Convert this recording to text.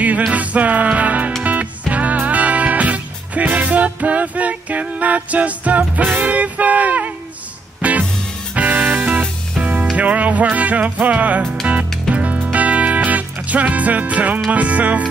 Even start. Picture perfect and not just a pretty face. You're a work of art. I try to tell myself.